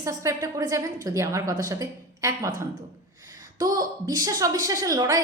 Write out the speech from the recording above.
সাবস্ক্রাইবটা করে যাবেন যদি আমার কথার সাথে একমত হন। তো বিশ্বাস অবিশ্বাসের লড়াই।